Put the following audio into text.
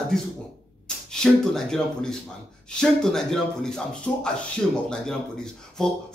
These people. Shame to Nigerian police, man. Shame to Nigerian police. I'm so ashamed of Nigerian police for.